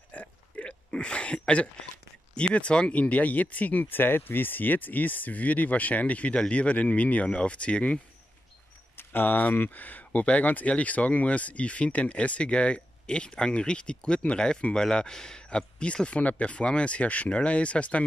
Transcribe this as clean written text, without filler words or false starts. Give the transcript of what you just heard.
Also ich würde sagen, in der jetzigen Zeit, wie es jetzt ist, würde ich wahrscheinlich wieder lieber den Minion aufziehen. Wobei ich ganz ehrlich sagen muss, ich finde den Assegai echt einen richtig guten Reifen, weil er ein bisschen von der Performance her schneller ist als der